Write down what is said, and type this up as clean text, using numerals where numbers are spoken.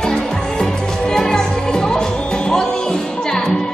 Stereotypical Aussie dad.